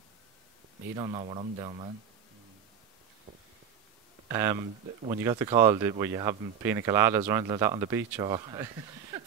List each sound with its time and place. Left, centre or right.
0.9 s speech: centre
4.3 s speech: centre